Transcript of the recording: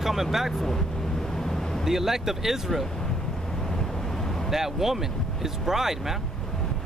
Coming back for. The elect of Israel. That woman, his bride, man.